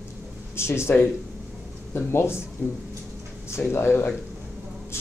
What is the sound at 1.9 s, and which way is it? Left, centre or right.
Speech, left.